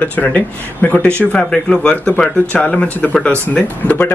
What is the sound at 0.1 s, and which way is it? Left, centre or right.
Speech, centre.